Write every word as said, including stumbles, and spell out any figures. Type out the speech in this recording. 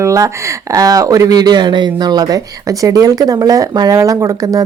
ഒരു വീഡിയോ ആണ് ഇന്നുള്ളത്. ചെടികൾക്ക് നമ്മൾ മഴവെള്ളം കൊടുക്കുന്നത്.